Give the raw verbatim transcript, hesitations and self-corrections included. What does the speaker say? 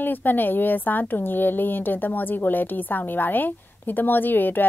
Elizabeth နဲ့အရွယ်အစားတူညီတဲ့လေယာဉ်တင်သင်္ဘောကြီးကိုလည်းတည်ဆောက်နေပါတယ်။ဒီသင်္ဘောကြီးတွေအတွက်